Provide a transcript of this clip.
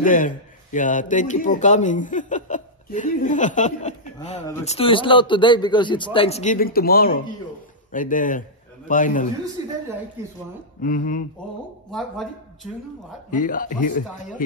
There. Yeah, thank you for coming. It's too slow today because it's Thanksgiving tomorrow. Right there. Finally. Do you see that like this one? Mm-hmm. Oh, what do you know what? What style?